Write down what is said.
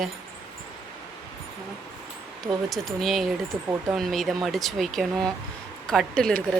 துவைச்ச துணியை எடுத்து போட்டோம். இதை மடித்து வைக்கணும். கட்டில் இருக்கிற.